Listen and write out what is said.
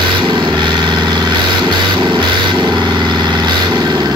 (no speech)